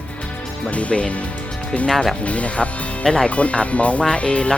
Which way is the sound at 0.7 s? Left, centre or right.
Left.